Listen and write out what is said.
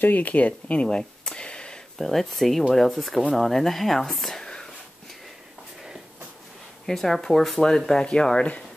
Show your kid. Anyway, but let's see what else is going on in the house. Here's our poor flooded backyard.